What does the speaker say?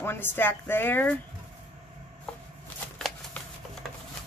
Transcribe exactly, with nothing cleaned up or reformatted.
One to stack there.